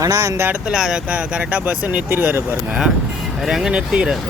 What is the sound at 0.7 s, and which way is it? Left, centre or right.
Speech, centre.